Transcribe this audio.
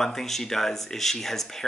One thing she does is she has paired